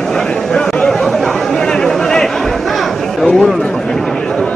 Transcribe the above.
ఎవరు.